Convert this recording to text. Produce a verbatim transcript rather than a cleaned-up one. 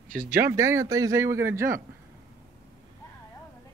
Just jump, Daniel. I thought you said you were gonna jump.